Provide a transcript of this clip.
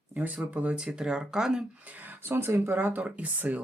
І ось випали ці три аркани: Сонце, імператор і сила.